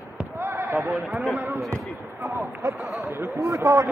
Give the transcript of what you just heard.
Favore.